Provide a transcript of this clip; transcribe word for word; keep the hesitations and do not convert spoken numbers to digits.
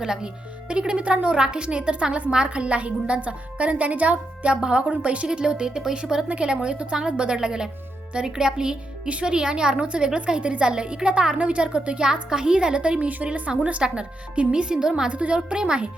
लागली. तर इकडे मित्रांनो, राकेशने तर चांगलाच मार खाल्ला आहे गुंडांचा, कारण त्याने ज्या त्या भावाकडून पैसे घेतले होते ते पैसे परत न केल्यामुळे तो चांगलाच बदलला गेलाय. तर इकडे आपली ईश्वरी आणि अर्णवचं वेगळंच काहीतरी चाललंय. इकडे आता अर्णव विचार करतोय की आज काहीही झालं तरी मी ईश्वरीला सांगूनच टाकणार की मी सिंदूर, माझं तुझ्यावर प्रेम आहे.